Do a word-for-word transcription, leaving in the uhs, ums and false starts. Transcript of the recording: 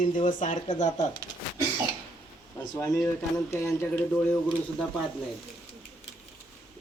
तीन दिवस सारखं जातात, पण स्वामी विवेकानंद काही यांच्याकडे डोळे उघडून सुद्धा पाहत नाहीत.